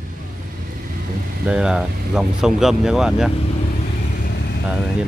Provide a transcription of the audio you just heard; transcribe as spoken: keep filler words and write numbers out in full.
Đây là dòng sông Gâm nha các bạn nhé. À, hiện